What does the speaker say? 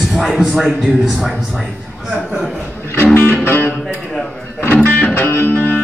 Flight was late, dude. His flight was late. Thank you, though, man.